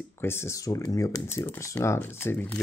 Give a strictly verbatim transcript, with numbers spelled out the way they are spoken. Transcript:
Questo è solo il mio pensiero personale, se vi